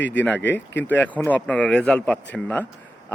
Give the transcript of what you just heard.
দিন আগে, কিন্তু এখনও আপনারা রেজাল্ট পাচ্ছেন না।